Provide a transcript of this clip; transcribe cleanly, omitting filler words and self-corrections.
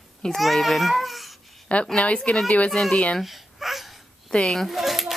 He's waving. Oh, now he's going to do his Indian thing.